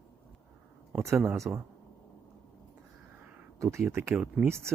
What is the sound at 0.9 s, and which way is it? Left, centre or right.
Speech, right.